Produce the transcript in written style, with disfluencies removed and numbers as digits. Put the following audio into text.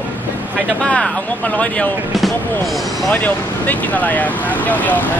ใครจะบ้าเอางบมา100เดียวโอ้โห100เดียวได้กินอะไรอ่ะน้ำแก้วเดียว